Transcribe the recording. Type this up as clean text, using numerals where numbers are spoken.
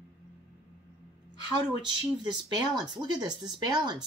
How to achieve this balance. Look at this, this balance.